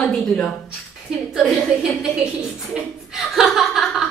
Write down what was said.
El título. Tiene todos los dientes grises.